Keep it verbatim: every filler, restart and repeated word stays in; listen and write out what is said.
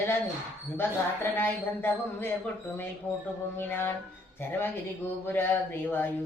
നിഭഗാത്രനായി ബന്ധവും വേർപെട്ടു മേൽപോട്ടു പൊങ്ങിനാൻ ചരമഗിരി ഗോപുര ഗ്രീവായു.